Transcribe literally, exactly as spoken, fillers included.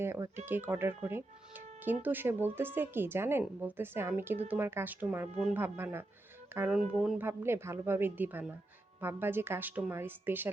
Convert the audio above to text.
ও একটা cake order করি। কিন্তু সে বলতেছে কি জানেন, বলতেছে আমি কিন্তু তোমার কাস্টমার, বোন ভাববা না, কারণ বোন ভাবলে ভালোভাবে দিবা না, ভাববা যে কাস্টমার স্পেশাল।